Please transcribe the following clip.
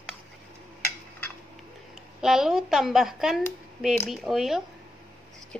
Lalu tambahkan baby oil.